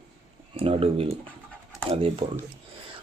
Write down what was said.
நடுவில், அதே பொருள்.